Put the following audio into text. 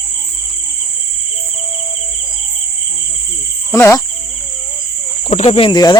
ఉన్నదా? కొట్టుకపోయింది కదా.